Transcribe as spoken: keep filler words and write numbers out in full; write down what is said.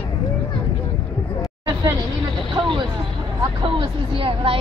فعل علينا تقوس اقوس مزيان.